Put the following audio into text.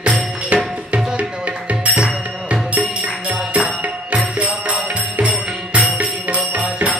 प्रसन्न वदने प्रसन्न होती.